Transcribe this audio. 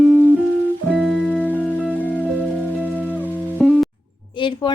এরপর।